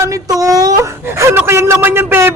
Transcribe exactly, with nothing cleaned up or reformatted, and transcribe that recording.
Nito? Ano kayang laman yan, bebe?